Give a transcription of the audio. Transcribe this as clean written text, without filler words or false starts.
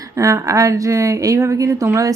আর এইভাবে কিন্তু তোমরাও।